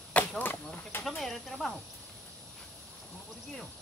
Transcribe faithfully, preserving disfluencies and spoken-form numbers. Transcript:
Eso, marunong siya kusumera trabaho. Mga bodeguero.